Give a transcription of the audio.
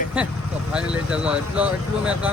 તો ફાઇનલી ચાલો, એટલું મેં કામ.